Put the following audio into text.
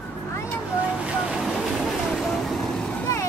I am Lauren from Today.